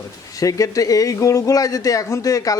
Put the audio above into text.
সেক্ষেত্রে এই গরুগুলা যদি এখন থেকে।